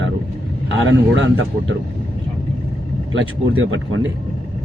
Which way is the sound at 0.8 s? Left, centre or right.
Right.